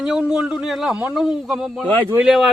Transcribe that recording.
અહીંયા હું મોનતું નહીં એટલે અમને શું ખબર પડે? તોય જોઈ લેવા.